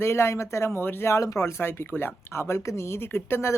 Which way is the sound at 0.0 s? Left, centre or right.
Left.